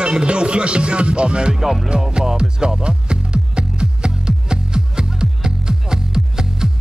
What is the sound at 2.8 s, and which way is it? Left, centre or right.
Music, right.